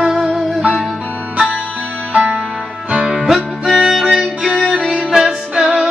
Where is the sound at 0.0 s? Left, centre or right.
Centre.